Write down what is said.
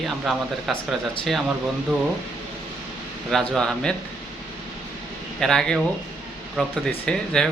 আমরা আমাদের কাজ করে যাচ্ছি। আমার বন্ধু রাজু আহমেদ এর আগেও রক্ত দিচ্ছে। যাই হোক।